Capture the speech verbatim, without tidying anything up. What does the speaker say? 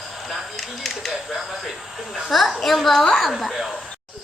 นาทีที่ ยี่สิบเอ็ด เรอัลมาดริดขึ้นนำ Hah, yang bawa apa? เบล